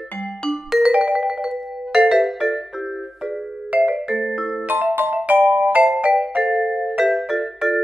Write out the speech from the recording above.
(no speech)